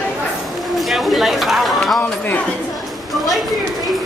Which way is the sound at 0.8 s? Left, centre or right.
Centre.